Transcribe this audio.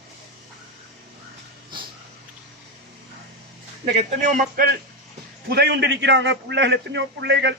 இன்னைக்கு எத்தனையோ மக்கள் புதையுண்டிருக்கிறாங்க, பிள்ளைகள், எத்தனையோ பிள்ளைகள்.